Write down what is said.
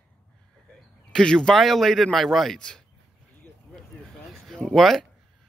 Because you violated my rights. Did you get a permit for your fence, Joe? What?